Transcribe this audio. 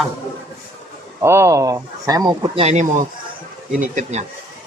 Oh. Saya mau kutnya ini, mau ini kitnya.